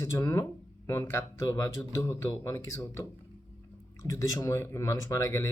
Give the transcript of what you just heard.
জন্য মন কাঁদতো বা যুদ্ধ হতো, অনেক কিছু হতো। যুদ্ধের সময় মানুষ মারা গেলে।